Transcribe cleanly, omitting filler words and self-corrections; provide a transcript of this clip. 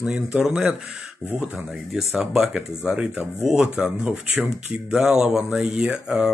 На интернет. Вот она, где собака-то зарыта. Вот оно, в чем кидалово на.